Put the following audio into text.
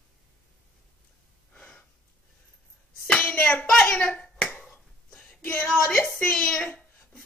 Sitting there fighting her, getting all this in.